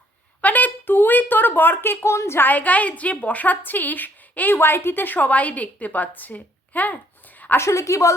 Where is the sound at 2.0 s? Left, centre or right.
Left.